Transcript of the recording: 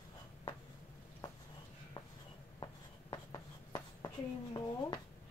Streamore.